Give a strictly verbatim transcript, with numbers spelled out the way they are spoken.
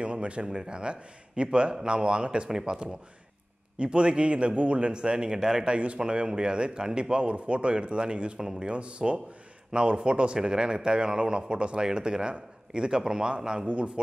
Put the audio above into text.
இவங்க மென்ஷன் பண்ணியிருக்காங்க. இப்போ நாம் வாங்க டெஸ்ட் பண்ணி பார்த்துருவோம். இப்போதைக்கு இந்த கூகுள் லென்ஸை நீங்கள் டேரெக்டாக யூஸ் பண்ணவே முடியாது. கண்டிப்பாக ஒரு ஃபோட்டோ எடுத்து தான் நீங்கள் யூஸ் பண்ண முடியும். ஸோ நான் ஒரு ஃபோட்டோஸ் எடுக்கிறேன். எனக்கு தேவையான அளவு நான் ஃபோட்டோஸ்லாம் எடுத்துக்கிறேன். இதுக்கப்புறமா நான் கூகுள்.